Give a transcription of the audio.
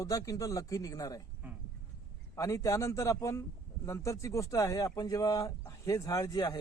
14 quintal नक्की निघणार आहे. आणि त्यानंतर आपण नंतरची गोष्ट आहे, आपण जेव्हा हे झाड जे आहे.